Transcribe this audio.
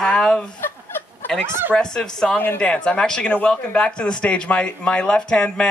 Have an expressive song and dance. I'm actually going to welcome back to the stage my left-hand man.